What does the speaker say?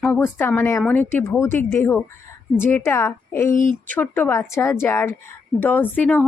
অবস্থা, মানে এমন একটি ভৌতিক দেহ যেটা এই ছোট্ট বাচ্চা যার 10 দিনও।